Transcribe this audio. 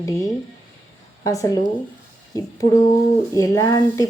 అసలు ఇప్పుడు ఎలాంటి.